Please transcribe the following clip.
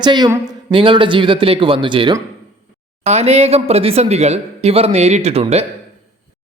നിങ്ങളുടെ ജീവിതത്തിലേക്ക് വന്നു ചേരും. അനേകം പ്രതിസന്ധികൾ ഇവർ നേരിട്ടിട്ടുണ്ട്.